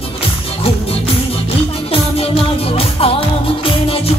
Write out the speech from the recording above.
고민 있다면 와요. 아무 때나.